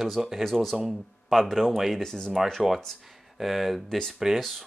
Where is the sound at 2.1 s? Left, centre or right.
Centre.